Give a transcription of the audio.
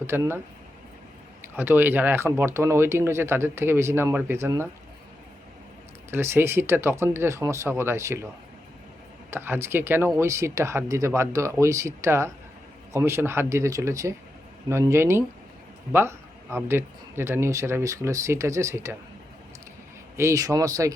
হতেন না, হয়তো এই যারা এখন বর্তমানে ওয়েটিং রয়েছে তাদের থেকে বেশি নাম্বার পেতেন না। তাহলে সেই সিটটা তখন দিতে সমস্যা কোথায় ছিল? তা আজকে কেন ওই সিটটা হাত দিতে বাধ্য, ওই সিটটা কমিশন হাত দিতে চলেছে নন জয়নিং বা আপডেট যেটা নিউ সেট স্কুলের সিট আছে সেইটা। এই সমস্যায়।